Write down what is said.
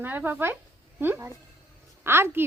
না রে পাপাই? আর কি?